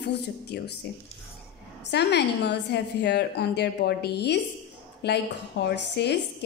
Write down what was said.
महफूज रखती है उससे। Some animals have hair on their bodies like horses.